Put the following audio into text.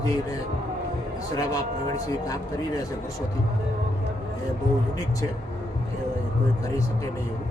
ને ઈસરામાં પ્રવીણસિંહ કામ કરી રહ્યા છે વર્ષોથી, એ બહુ યુનિક છે, એ કોઈ કરી શકે નહીં એવું.